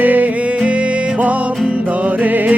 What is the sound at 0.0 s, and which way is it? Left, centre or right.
Music, right.